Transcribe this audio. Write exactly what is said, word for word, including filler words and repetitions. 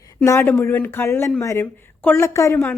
നാട് മുഴുവൻ കള്ളന്മാരും കൊള്ളക്കാരുമാണ്.